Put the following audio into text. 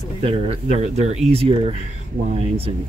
That are easier lines and